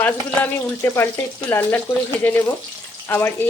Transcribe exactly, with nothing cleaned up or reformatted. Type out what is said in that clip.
মাছগুলো আমি উল্টে পাল্টে একটু লাল লাল করে ভেজে নেব। আমার এই।